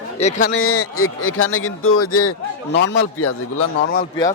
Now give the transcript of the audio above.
এখানে কিন্তু ওই যে নর্মাল পেঁয়াজ, এগুলা নর্মাল পেঁয়াজ।